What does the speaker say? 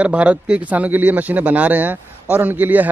भारत के किसानों के लिए मशीनें बना रहे हैं और उनके लिए।